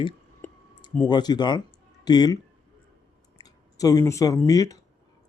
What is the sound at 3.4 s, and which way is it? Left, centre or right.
Speech, centre.